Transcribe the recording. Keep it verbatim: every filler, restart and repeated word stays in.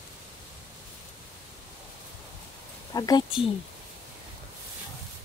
Погоди.